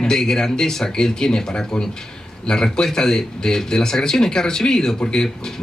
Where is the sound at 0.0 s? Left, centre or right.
Centre.